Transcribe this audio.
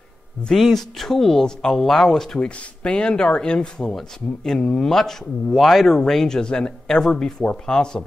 These tools allow us to expand our influence in much wider ranges than ever before possible.